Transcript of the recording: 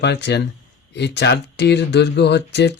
পারছেন, এই চার্টটির দৈর্ঘ্য হচ্ছে